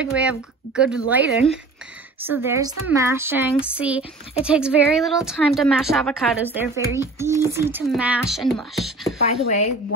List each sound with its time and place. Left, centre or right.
0.0 s a woman's voice: centre
9.2 s speech: left